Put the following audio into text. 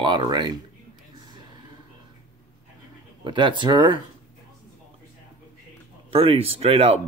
Lot of rain. But that's her. Pretty straight out.